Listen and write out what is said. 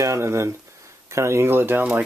Down and then kind of angle it down like